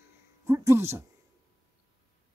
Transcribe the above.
Шуптузу.